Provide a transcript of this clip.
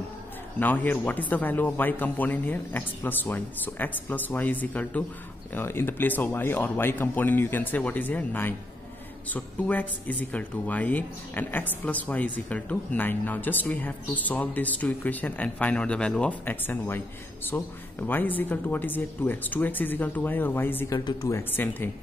Now here what is the value of y component here? X plus y. So x plus y is equal to, in the place of y or y component you can say what is here? 9. So 2x is equal to y and x plus y is equal to 9. Now just we have to solve these two equation and find out the value of x and y. So y is equal to what is here? 2x. 2x is equal to y or y is equal to 2x, same thing.